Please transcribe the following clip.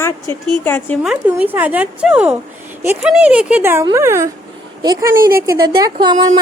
আচ্ছা ঠিক আছে মা, তুমি সাজাচ্ছ, এখানেই রেখে দাও মা, এখানেই রেখে দাও। দেখো আমার মা।